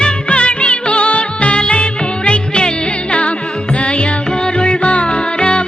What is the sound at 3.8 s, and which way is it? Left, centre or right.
Music, left.